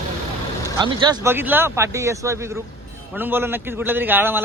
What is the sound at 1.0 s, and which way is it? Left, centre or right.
A man's voice, centre.